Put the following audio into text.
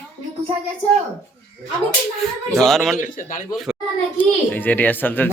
তুমি কোথায় যাচ্ছ? ধর মন। নাকি? এই যে রিহার্সাল।